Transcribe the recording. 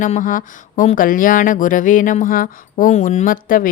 నమః. ఓం కళ్యాణ గురవే నమః. ఓం ఉన్మత్త.